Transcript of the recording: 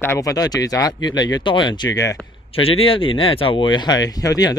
大部分都係住宅，越嚟越多人住嘅。隨住呢一年呢，就會係有啲人都。